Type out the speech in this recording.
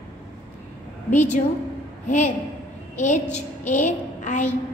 બીજો hair, HAI.